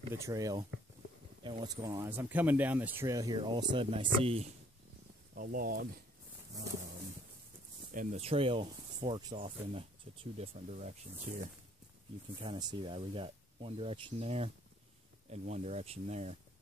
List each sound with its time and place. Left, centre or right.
0.1 s speech: centre
5.3 s speech: right
7.9 s speech: right
12.4 s speech: centre